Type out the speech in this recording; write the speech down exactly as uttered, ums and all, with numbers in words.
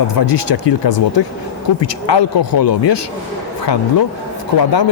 Dwadzieścia kilka złotych kupić alkoholomierz w handlu, wkładamy.